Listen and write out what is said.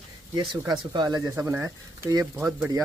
ये सूखा सूखा वाला जैसा बनाया है, तो ये बहुत बढ़िया।